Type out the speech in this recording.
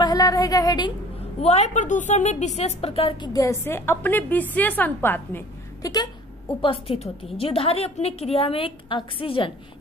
पहला रहेगा हेडिंग, वायु प्रदूषण में विशेष प्रकार की गैसें अपने विशेष अनुपात में, ठीक है, उपस्थित होती है। जीवधारी अपनी क्रिया में एक ऑक्सीजन।